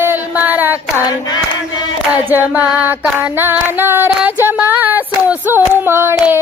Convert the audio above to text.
મારા કાના રાજમાં, કાનાના રાજમાં શું શું મળે?